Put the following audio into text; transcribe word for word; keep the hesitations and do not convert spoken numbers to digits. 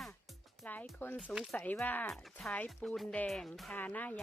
หลายคนสงสัยว่าใช้ปูนแดงทาหน้า